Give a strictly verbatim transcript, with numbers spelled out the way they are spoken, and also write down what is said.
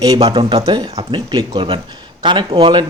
এই বাটনটাতে আপনি ক্লিক করবেন। Connect wallet.